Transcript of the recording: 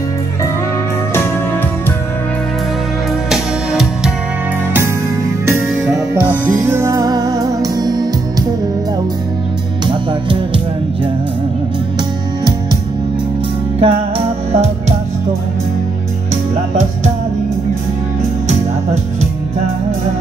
Siapa bilang ke laut mata keranjang, kapal pastor lapas tali, lapas cinta.